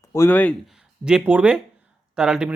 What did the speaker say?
ওইভাবে যে পড়বে তার আলটিমেটলি।